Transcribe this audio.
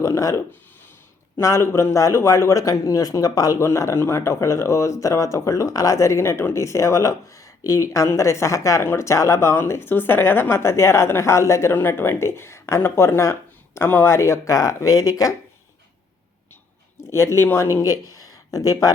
పాల్గొన్నారు. 4 బృందాలు వాళ్ళు కూడా కంటిన్యూషన్గా పాల్గొన్నారనమాట. ఒకళ్ళు రోజు తర్వాత ఒకళ్ళు. అలా జరిగినటువంటి సేవలో ఈ అందరి సహకారం కూడా చాలా బాగుంది. చూసారు కదా మా తదియారాధన హాల్ దగ్గర ఉన్నటువంటి అన్నపూర్ణ అమ్మవారి యొక్క వేదిక. ఎర్లీ మార్నింగే.